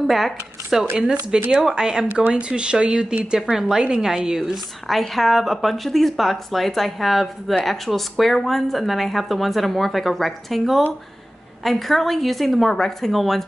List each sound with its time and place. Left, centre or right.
0.0 s speech: centre
0.9 s a woman's voice: centre
2.1 s a woman's voice: right
4.4 s speech: centre